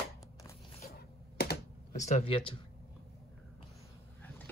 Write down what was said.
I still have yet to.